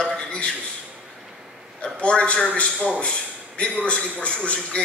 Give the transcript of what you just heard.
Trafficking issues. And Foreign Service Post vigorously pursues.